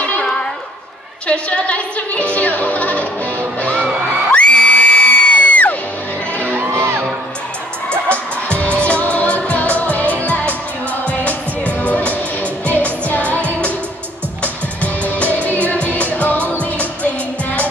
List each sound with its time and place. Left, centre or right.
1.2 s music: left
6.5 s music: right
6.8 s music: right
8.1 s music: left
13.0 s music of asia: left
14.4 s music: left